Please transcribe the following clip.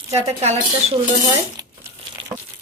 যাতে কালারটা সুন্দর হয়।